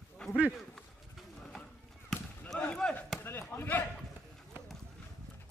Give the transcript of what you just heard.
उब्री।